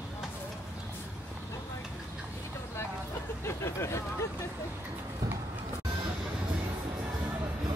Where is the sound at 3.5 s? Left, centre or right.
Left.